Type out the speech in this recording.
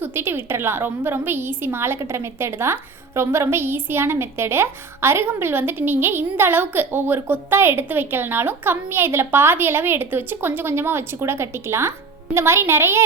சுற்றிட்டு விட்டுறலாம். ரொம்ப ரொம்ப ஈஸி மாலை கட்டுற மெத்தடு தான். ரொம்ப ரொம்ப ஈஸியான மெத்தடு. அருகம்புல் வந்துட்டு நீங்கள் இந்த அளவுக்கு ஒவ்வொரு கொத்தாக எடுத்து வைக்கலனாலும் கம்மியாக இதில் பாதி அளவு எடுத்து வச்சு கொஞ்சம் கொஞ்சமாக வச்சு கூட கட்டிக்கலாம். இந்த மாதிரி நிறைய